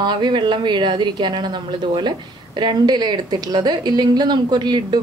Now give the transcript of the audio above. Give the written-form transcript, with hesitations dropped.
ആവി വെള്ളം വീഴാതിരിക്കാനാണ് നമ്മളിതുപോലെ രണ്ടില എടുത്തിട്ടുള്ളത്. ഇല്ലെങ്കിൽ നമുക്കൊരു ലിഡ്.